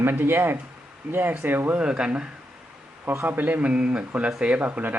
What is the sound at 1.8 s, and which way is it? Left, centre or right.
Speech, centre.